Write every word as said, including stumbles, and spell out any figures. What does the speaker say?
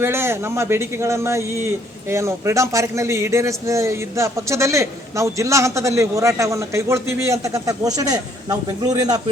ವೇಳೆ ನಮ್ಮ ಬೇಡಿಕೆಗಳನ್ನು ಈ ಏನು ಫ್ರೀಡಮ್ ಪಾರ್ಕ್ನಲ್ಲಿ ಈಡೇರಿಸದೇ ಇದ್ದ ಪಕ್ಷದಲ್ಲಿ ನಾವು ಜಿಲ್ಲಾ ಹಂತದಲ್ಲಿ ಹೋರಾಟವನ್ನು ಕೈಗೊಳ್ತೀವಿ ಅಂತಕ್ಕಂಥ ಘೋಷಣೆ ನಾವು ಬೆಂಗಳೂರಿನ.